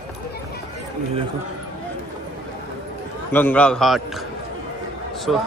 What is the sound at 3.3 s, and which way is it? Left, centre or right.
Speech, centre.